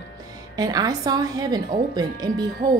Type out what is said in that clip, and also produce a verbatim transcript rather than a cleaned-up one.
And I saw heaven open, and behold,